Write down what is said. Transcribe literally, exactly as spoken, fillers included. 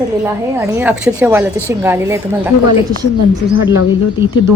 झालेला आहे आणि अक्षरशः वालाच्या शेंगा आलेल्या आहे. तुम्हाला दाखवते. वालाच्या शेंगांचं झाड लावलेलं होतं इथे. दोन.